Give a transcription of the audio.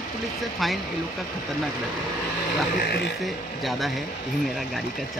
Police से fine ये लोग का खतरनाक रहता है, ट्रैफिक पुलिस से ज़्यादा है। ये मेरा गाड़ी का।